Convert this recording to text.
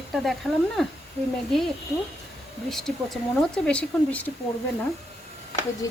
একটা দেখালাম না, ওই মেঘেই একটু বৃষ্টি পড়ছে, মনে হচ্ছে বেশিক্ষণ বৃষ্টি পড়বে না। ওই যে।